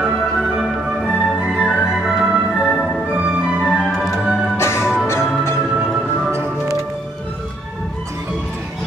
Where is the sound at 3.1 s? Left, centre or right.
Right.